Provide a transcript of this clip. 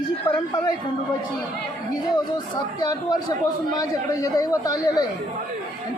ही जी परंपरा आहे खंडोबाची, ही जवळजवळ 7 ते 8 वर्षापासून माझ्याकडे हे दैवत आलेलं आहे. आणि